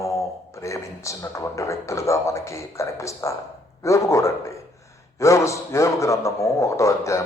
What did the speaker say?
ప్రేమించినటువంటి వ్యక్తులుగా మనకి కనిపిస్తారు. యోబు కూడా అండి. యోబు గ్రంథము 1వ అధ్యాయం.